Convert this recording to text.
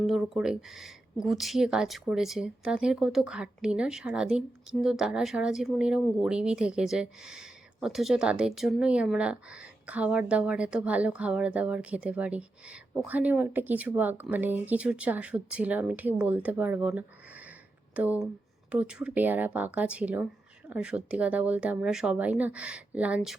সুন্দর করে গুছিয়ে কাজ করেছে। তাদের কত খাটনি না সারাদিন, কিন্তু তারা সারা জীবন এরকম গরিবই থেকে যায়। অথচ তাদের জন্যই আমরা খাবার দাবার, এত ভালো খাবার দাবার খেতে পারি। ওখানেও একটা কিছু বাগ মানে কিছুর চাষ হচ্ছিলো, আমি ঠিক বলতে পারবো না। তো প্রচুর পেয়ারা পাকা ছিল। আর সত্যি কথা বলতে আমরা সবাই না লাঞ্চ।